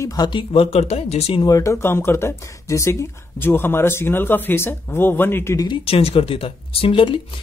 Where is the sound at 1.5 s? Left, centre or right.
Left.